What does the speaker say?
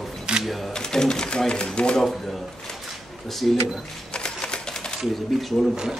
The attempt to try and ward off the assailant. So it's a bit swollen, right?